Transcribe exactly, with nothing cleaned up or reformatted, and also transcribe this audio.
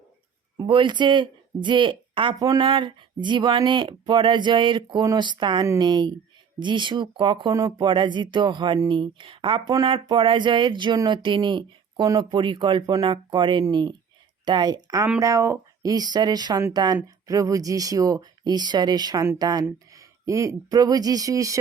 বলছে যে আপনার জীবনে পরাজয়ের কোনো স্থান নেই। যিশু কখনো পরাজিত হননি। আপনার পরাজয়ের জন্য তিনি কোনো পরিকল্পনা করেননি। তাই আমরাও ঈশ্বরের সন্তান, প্রভু যিশুও ঈশ্বরের সন্তান। প্রভু যিশু ঈশ্বর।